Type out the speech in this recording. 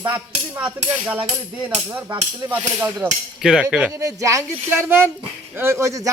বাপতুলি মাতুলি আর গালাগালি দিয়ে না, তোমার বাপতুলি মাতুলি গালাগালি। কেডা, কেডা? জাহাঙ্গীর চেয়ারম্যান, ওই যে।